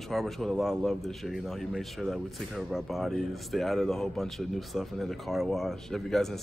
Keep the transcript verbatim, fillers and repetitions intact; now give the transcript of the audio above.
Harbor showed a lot of love this year, you know. He made sure that we take care of our bodies. They added a whole bunch of new stuff into the car wash. If you guys didn't